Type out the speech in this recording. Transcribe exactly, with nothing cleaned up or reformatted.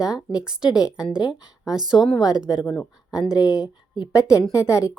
Next day ಅಂದರೆ ಸೋಮವಾರದವರೆಗೂ, ಅಂದರೆ ಇಪ್ಪತ್ತೆಂಟನೇ ತಾರೀಕು.